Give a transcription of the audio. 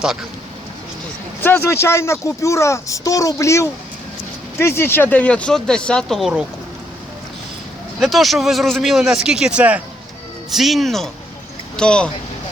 Так. Це звичайна купюра 100 рублів 1910 року. Для того, щоб ви зрозуміли, наскільки це цінно, то.